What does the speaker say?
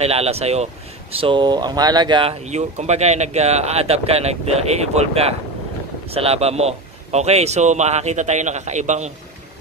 Kilala sa'yo. So, ang mahalaga, kumbaga nag-adapt ka, nag-evolve ka sa laban mo. Okay, so makakita tayo ng kakaibang